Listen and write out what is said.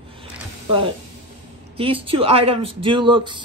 But these two items do look